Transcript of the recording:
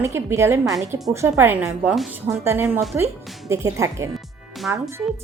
অনেকে বিড়ালের মানিকে পোষা প্রাণী নয়, বরং সন্তানের মতোই দেখে থাকেন। মানুষের।